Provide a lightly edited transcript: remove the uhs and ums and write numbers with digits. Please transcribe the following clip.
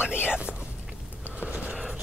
20th.